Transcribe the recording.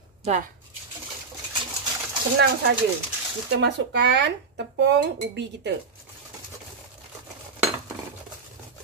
Dah. Senang saja. Kita masukkan tepung ubi kita.